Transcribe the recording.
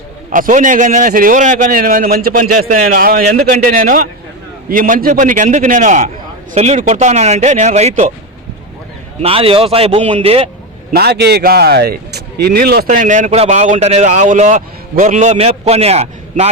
ఆ సోనియా గాంధీ అయినా సరే, ఎవరైనా కానీ నేను మంచి పని చేస్తే నేను ఎందుకంటే నేను ఈ మంచి పనికి ఎందుకు నేను సల్యూట్ కొడతానంటే, నేను రైతు, నాది వ్యవసాయ భూమి ఉంది, నాకు ఈ నీళ్ళు వస్తాయి, నేను కూడా బాగుంటాను. ఏదో ఆవులు గొర్రెలు మేపుకొని నా.